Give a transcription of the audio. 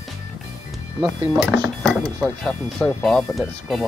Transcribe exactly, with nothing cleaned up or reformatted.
Nothing much looks like it's happened so far, but let's scrub